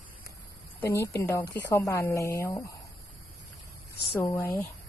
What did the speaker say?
ตัวนี้เป็นดอกที่เขาบานแล้ว สวย